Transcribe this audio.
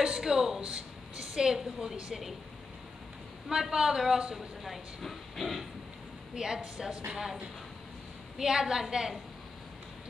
Skulls to save the holy city. My father also was a knight. We had to sell some land. We had land then.